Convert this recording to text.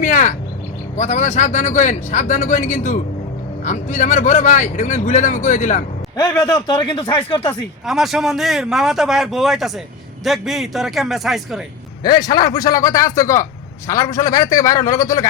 মিয়া, কথা বলা সাবধানে কইন, সাবধানে কইন কিন্তু। তুই যে আমার বড় ভাই, এটা কিন্তু আমি ভুলে দাম কয়ে দিলাম। এই বেদব, তোরা কিন্তু সাইজ করতাছি। আমার সম্বন্ধীর মামা তো ভাইয়ের বউ আইতাছে, দেখবি তোরা কেমনে সাইজ করে। এই শালার পুশালা, কথা আসতো ক। শালার পুশালা বাইরে থেকে বাইরে নলক তোলে।